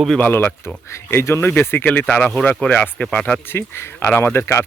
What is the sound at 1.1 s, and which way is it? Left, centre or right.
Speech, left.